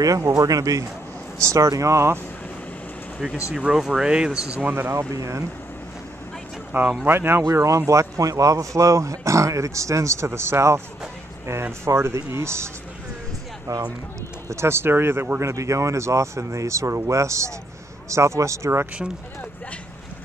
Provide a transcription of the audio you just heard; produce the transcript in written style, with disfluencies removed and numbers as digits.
Area where we're going to be starting off. Here you can see Rover A. This is one that I'll be in. Right now we are on Black Point lava flow. It extends to the south and far to the east. The test area that we're going to be going is off in the sort of west, southwest direction.